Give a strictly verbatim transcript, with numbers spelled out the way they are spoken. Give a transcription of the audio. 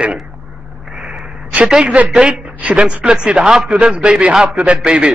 She takes that date, she then splits it half to this baby, half to that baby.